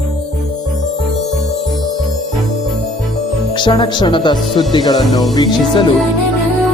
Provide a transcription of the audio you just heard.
ಕ್ಷಣ ಕ್ಷಣದ ಸುದ್ದಿಗಳನ್ನು ವೀಕ್ಷಿಸಲು.